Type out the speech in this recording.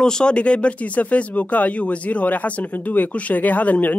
Uu soo dhigay bartiisa Facebook ayuu wasiir hore Xasan Xundubey ku sheegay hadal.